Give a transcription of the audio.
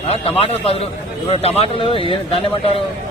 టమాటాలు 10 ఇప్పుడు టమాటాలు దాన్ని ఏమంటారు?